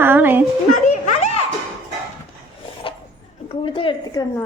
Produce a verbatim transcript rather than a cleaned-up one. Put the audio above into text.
ആണേ. മതി മതി, കൂടുതൽ എടുത്തേക്ക്.